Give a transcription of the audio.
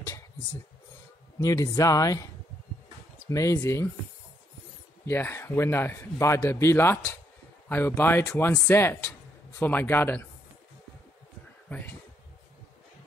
It's a new design. It's amazing. Yeah, when I buy the Bielat, I will buy it one set for my garden. Right.